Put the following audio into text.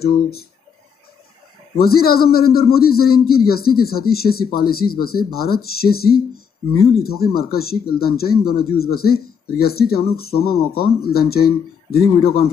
चुक्स। वज़ीर आज़म नरेंद्र मोदी ज़रिन की रियासती सती शेसी पॉलिसीज बसे भारत शेसी म्यूली थोकी मरकज शिक लदनचैन दोना दियूज बसे रियासती त्यानुक सोमा मौकान लदनचैन। दिरिंग वीडियो।